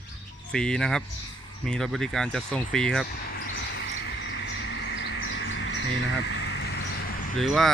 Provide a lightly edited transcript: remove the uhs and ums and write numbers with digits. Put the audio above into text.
ฟรีนะครับ มีรถบริการจัดส่งฟรีครับ นี่นะครับ หรือว่า